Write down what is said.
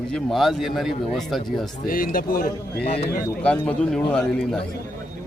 ही जी माज येणारी व्यवस्था जी असते, हे लोकांमधून निवडून आलेली नाही.